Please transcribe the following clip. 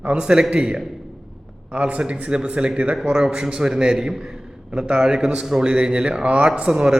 അതൊന്ന് സെലക്ട് ചെയ്യുക. ആൾ സെറ്റിങ്സ് ഇതേപോലെ സെലക്ട് ചെയ്താൽ കുറേ ഓപ്ഷൻസ് വരുന്നതായിരിക്കും. അങ്ങനെ താഴേക്കൊന്ന് സ്ക്രോൾ ചെയ്ത് കഴിഞ്ഞാൽ ആർട്സ് എന്ന് പറയുന്ന